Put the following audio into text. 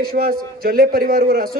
विश्वास जोल्ले परिवार.